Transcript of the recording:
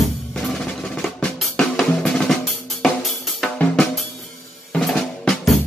(no speech)